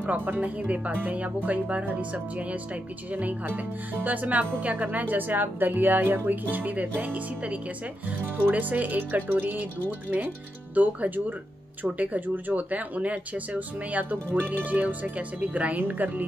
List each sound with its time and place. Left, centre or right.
0.0 s speech: right